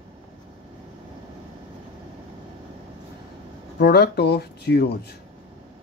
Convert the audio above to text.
Product of zeros.